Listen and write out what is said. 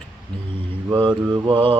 நீ வருவாய்.